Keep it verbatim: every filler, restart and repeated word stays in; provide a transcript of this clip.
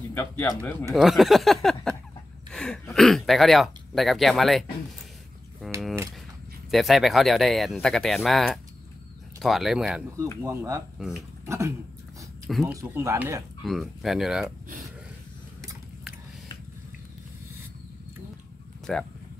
กินกับแก้มเลยเหมือน ไปเขาเดียวได้กับแก้มมาเลย อืม เสียบใส่ไปเขาเดียวได้อันตะกะแตนมา ถอดเลยเหมือน คือม่วงเหรอ อืม ม่วงสุกหวานเนี่ย อืมแม่นอยู่แล้ว แซ่บ